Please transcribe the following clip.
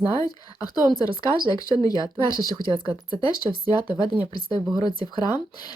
Знають, а хто вам це розкаже, якщо не я? Перше, що хотіла сказати, це те, що в свято Введення Пресвятої Богородиці в храм.